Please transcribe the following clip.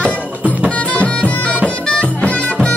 (no speech)